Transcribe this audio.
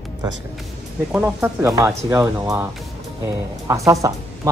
確かに。でこの2つがまあ違うのは、浅さ。